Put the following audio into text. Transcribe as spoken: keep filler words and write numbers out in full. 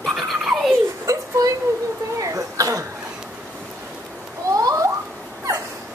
He's playing with his hair. Oh!